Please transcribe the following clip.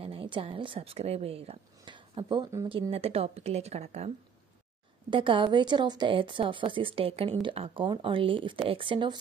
Channel subscribe ചെയ്യുക. അപ്പോൾ നമുക്ക് ഇന്നത്തെ ടോപ്പിക്കിലേക്ക് കടക്കാം. The curvature of the earth surface is taken into account only if the extent of